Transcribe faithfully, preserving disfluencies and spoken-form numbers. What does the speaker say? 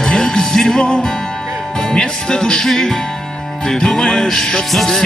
Человек с дерьмом вместо души, ты думаешь, что все.